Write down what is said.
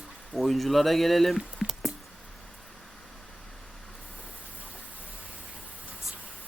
Oyunculara gelelim.